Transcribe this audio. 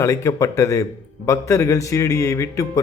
அழைக்கப்பட்டது. பக்தர்கள் ஷீரடியை விட்டு.